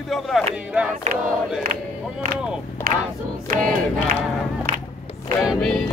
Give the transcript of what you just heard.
De otra girasoles, ¿cómo no? Azucena, semilla.